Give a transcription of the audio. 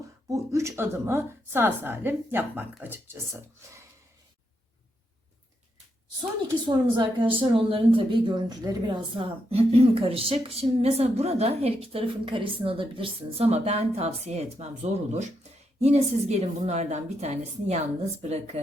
Bu üç adımı sağ salim yapmak açıkçası. Son iki sorumuz arkadaşlar, onların tabii görüntüleri biraz daha karışık. Şimdi mesela burada her iki tarafın karesini alabilirsiniz ama ben tavsiye etmem, zor olur. Yine siz gelin bunlardan bir tanesini yalnız bırakın.